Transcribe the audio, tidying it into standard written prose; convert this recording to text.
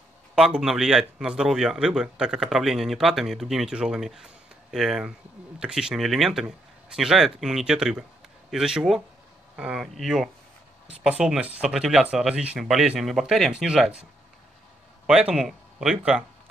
Пагубно влияет на здоровье рыбы, так как отравление нитратами и другими тяжелыми токсичными элементами снижает иммунитет рыбы, из-за чего ее способность сопротивляться различным болезням и бактериям снижается. Поэтому рыбка,